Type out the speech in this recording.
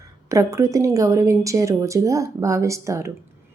ప్రకృతిని గౌరవించే రోజుగా భావిస్తారు.